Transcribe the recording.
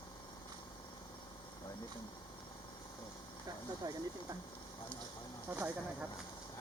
ถอยนิดนึง เราถอยกันนิดนึงไป เราถอยกันหน่อยครับ